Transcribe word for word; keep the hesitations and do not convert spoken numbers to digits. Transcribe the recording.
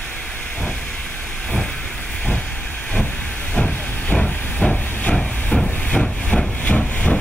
(no speech)